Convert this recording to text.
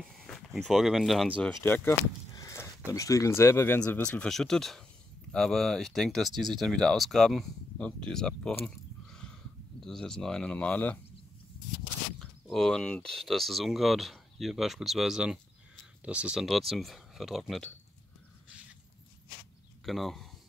Im Vorgewende haben sie stärker. Beim Striegeln selber werden sie ein bisschen verschüttet. Aber ich denke, dass die sich dann wieder ausgraben. Die ist abgebrochen. Das ist jetzt noch eine normale. Und dass das Unkraut hier beispielsweise dann, dass das dann trotzdem vertrocknet. Genau.